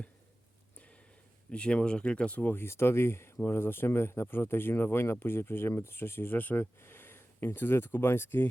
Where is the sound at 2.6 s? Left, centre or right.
Left.